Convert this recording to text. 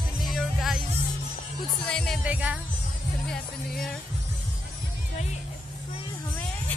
New year guys, कुछ सुनाई नहीं देगा फिर भी happy new year. कोई हमें।